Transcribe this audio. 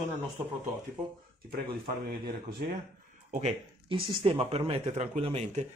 Il nostro prototipo, ti prego di farmi vedere così. Ok, il sistema permette tranquillamente.